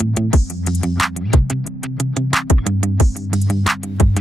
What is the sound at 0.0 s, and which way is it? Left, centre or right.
Music, centre.